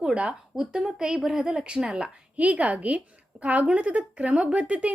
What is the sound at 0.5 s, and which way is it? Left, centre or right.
A woman's voice, centre.